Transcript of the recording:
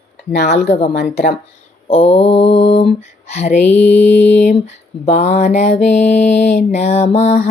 నాలుగవ మంత్రం ఓం హ్రీం బాణవే నమః.